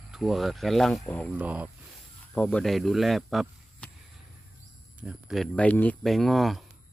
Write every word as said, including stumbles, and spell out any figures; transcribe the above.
ถั่วก็กำลังออกดอก พอบ่ได้ดูแลปั๊บ เกิดใบหยิกใบงอ